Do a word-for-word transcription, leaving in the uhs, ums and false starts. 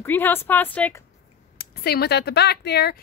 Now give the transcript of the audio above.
Greenhouse plastic. Same with at the back there.